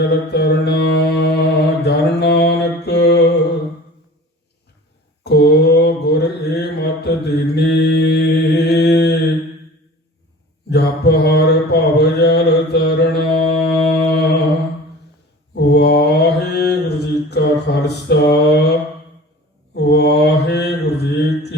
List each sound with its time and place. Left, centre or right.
0.0 s mantra: left
5.2 s mantra: left
10.7 s mantra: left
15.5 s mantra: left